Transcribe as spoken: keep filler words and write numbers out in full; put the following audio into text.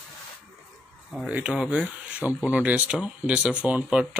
আর এটা হবে সম্পূর্ণ ড্রেসটা, ড্রেসের ফ্রন্ট পার্টটা।